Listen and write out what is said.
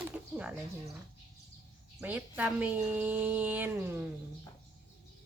อะไรหัว วิตามิน